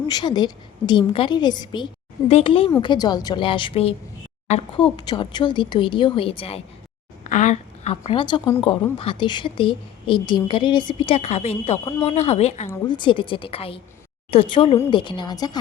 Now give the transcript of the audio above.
স্বাদের ডিম কারি রেসিপি দেখলেই মুখে জল চলে আসবে আর খুব চটজলদি তৈরিও হয়ে যায়। আর আপনারা যখন গরম ভাতের সাথে এই ডিম কারি রেসিপিটা খাবেন তখন মনে হবে আঙুল চেটে চেটে খাই। তো চলুন দেখে নেওয়া যাক।